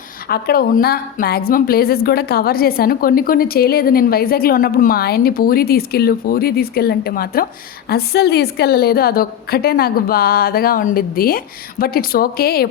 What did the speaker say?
అక్కడ ఉన్న maximum places కూడా కవర్ చేశాను. కొన్ని కొన్ని చేయలేదు. నేను వైజాగ్లో ఉన్నప్పుడు మా ఆయన్ని పూరి తీసుకెళ్ళు, పూరి తీసుకెళ్ళంటే మాత్రం అస్సలు తీసుకెళ్ళలేదు. అదొక్కటే నాకు బాధగా ఉండిద్ది. But it's okay.